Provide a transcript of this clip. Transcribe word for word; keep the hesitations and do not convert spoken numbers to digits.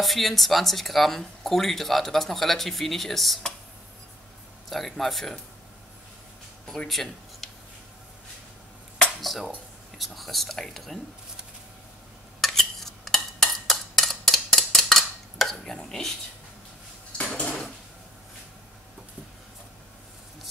vierundzwanzig Gramm Kohlenhydrate, was noch relativ wenig ist, sage ich mal, für Brötchen. So, hier ist noch Restei drin. So, ja noch nicht.